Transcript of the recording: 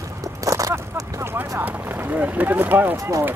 Why not? All right, making the pile smaller.